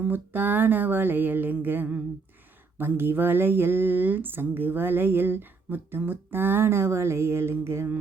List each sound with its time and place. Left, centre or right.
0.0 s speech: right